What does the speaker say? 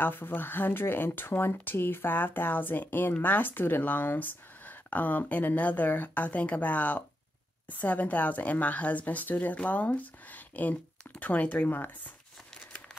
Off of $125,000 in my student loans, and another, I think about $7,000 in my husband's student loans in 23 months.